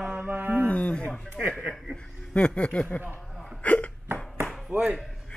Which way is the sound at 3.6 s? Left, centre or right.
Left.